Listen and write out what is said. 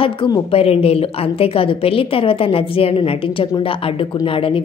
ఫహద్కు 32 ఏళ్లు. అంతేకాదు, పెళ్లి తర్వాత నజ్రియాను నటించకుండా అడ్డుకున్నాడని.